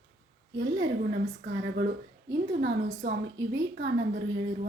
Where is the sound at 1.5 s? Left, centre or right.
Right.